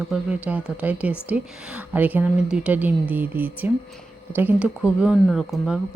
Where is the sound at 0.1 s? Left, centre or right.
Centre.